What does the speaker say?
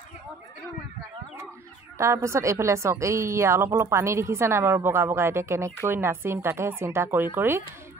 তাৰপিছত এইফালে চাওক, এইয়া অলপ অলপ পানী দেখিছে নাই বাৰু বগা বগা। এতিয়া কেনেকৈ নাচিম তাকেহে চিন্তা কৰি কৰি।